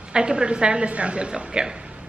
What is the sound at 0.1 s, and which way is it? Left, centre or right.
Speech, right.